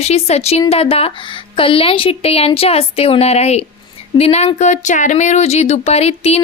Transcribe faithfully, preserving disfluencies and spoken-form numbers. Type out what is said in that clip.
श्री सचिनदादा कल्याण शिट्टे यांच्या हस्ते होणार आहे. दिनांक चार मे रोजी दुपारी तीन.